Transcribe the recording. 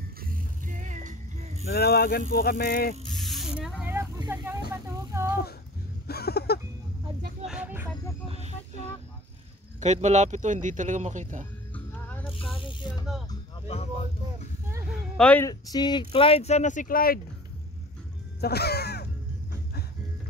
Nananawagan po kami. Hindi namin alam kung saan kami patungo. Padyak lang kami, padyak lang ng padyak. Kahit malapit to, hindi talaga makita. Nahanap namin si ano, si Walter. Oy, si Clyde, sana si Clyde? Saka.